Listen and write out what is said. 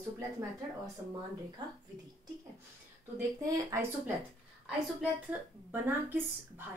आइसोप्लेथ method और सम्मान रेखा विधि। ठीक है, तो देखते हैं आइसोप्लेथ। आइसोप्लेथ बना किस भाषा